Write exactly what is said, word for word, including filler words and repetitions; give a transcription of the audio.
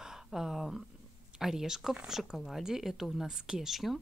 э, орешков в шоколаде. Это у нас кешью.